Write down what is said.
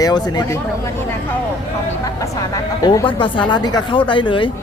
วสินี่ติ ตรงอันนี้นะเขามีบัตรประชารัฐ โอ้บัตรประชารัฐนี่ก็เข้าได้เลย